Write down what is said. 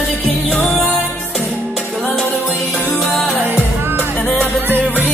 Magic in your eyes, yeah. Girl, I love the way you ride, and it happens every.